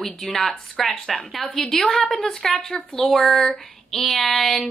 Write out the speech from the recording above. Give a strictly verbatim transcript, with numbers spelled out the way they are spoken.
We do not scratch them. Now, if you do happen to scratch your floor and